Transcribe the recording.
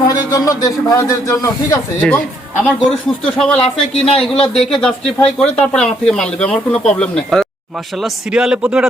ভাইদের জন্য, দেশি ভাইদের জন্য, ঠিক আছে। এবং আমার গরু সুস্থ সবল আছে কি না এগুলো দেখে জাস্টিফাই করে তারপরে আমার থেকে মাল নেবে, আমার কোনো প্রবলেম নেই। মাশাআল্লাহ, সিরিয়ালে প্রথমে।